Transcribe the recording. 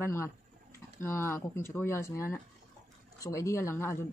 Mga cooking tutorials mga na. So idea lang na jud.